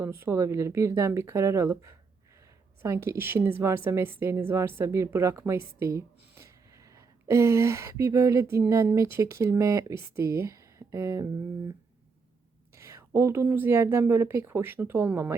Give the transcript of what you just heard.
Konusu olabilir. Birden bir karar alıp sanki işiniz varsa, mesleğiniz varsa bir bırakma isteği. Bir böyle dinlenme, çekilme isteği. Olduğunuz yerden böyle pek hoşnut olmama.